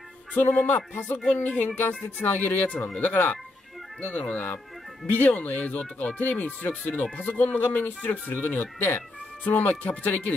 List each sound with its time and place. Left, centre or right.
0.4 s speech: left
1.4 s speech: left
9.4 s speech: left